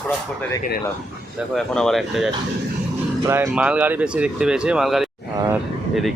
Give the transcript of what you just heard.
Cross করতে দেখে নিলাম। দেখো এখন আবার একটা যাচ্ছে, প্রায় মালগাড়ি বেশি দেখতে পেয়েছে মালগাড়ি। আর এদিক।